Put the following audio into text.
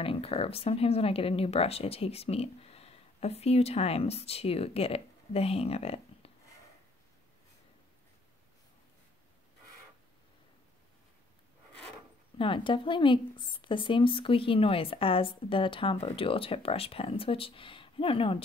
Learning curve. Sometimes when I get a new brush, it takes me a few times to get the hang of it. Now it definitely makes the same squeaky noise as the Tombow dual tip brush pens, which I don't know,